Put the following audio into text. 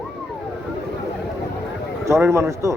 চরের মানুষ তো।